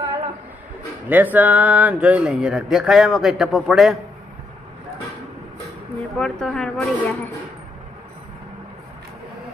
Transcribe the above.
Lesson જોઈ લઈ જરાક, દેખાય આમાં કઈ ટપો પડે? પડતો હાર પડી ગયા હે.